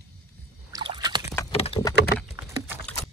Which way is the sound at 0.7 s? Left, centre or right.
Centre.